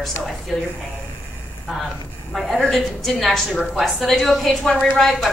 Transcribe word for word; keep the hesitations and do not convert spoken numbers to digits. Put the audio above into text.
So I feel your pain. Um, my editor didn't actually request that I do a page one rewrite, but